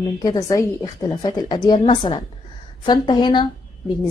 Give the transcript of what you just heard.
من كده زي اختلافات الأديان مثلا. فأنت هنا بالنسبة.